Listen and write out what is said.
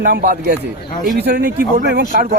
নাম বাদ গেছে, এই বিষয়টা নিয়ে কি বলবেন এবং কার?